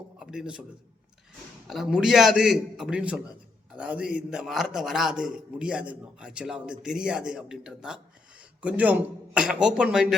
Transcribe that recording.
அப்படின்னு சொல்லுது. ஆனால் முடியாது அப்படின்னு சொல்லாது. அதாவது இந்த வார்த்தை வராது, முடியாதுன்னு. ஆக்சுவலாக வந்து தெரியாது அப்படின்றது தான். கொஞ்சம் ஓப்பன் மைண்டட்.